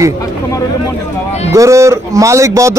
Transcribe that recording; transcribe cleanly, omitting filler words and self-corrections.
গরুর মালিক।